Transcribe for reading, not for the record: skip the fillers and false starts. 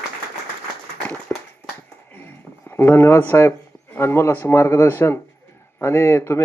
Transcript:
धन्यवाद साहेब, अनमोल असं मार्गदर्शन आणि तुम्ही.